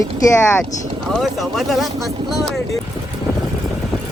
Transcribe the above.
Catch. अहो, समजलं ना कसला.